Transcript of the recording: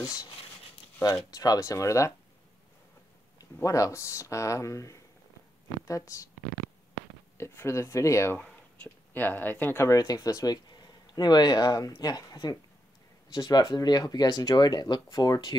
But it's probably similar to that. What else? I think that's it for the video. Yeah, I think I covered everything for this week. Anyway, yeah, I think that's just about it for the video. Hope you guys enjoyed. I look forward to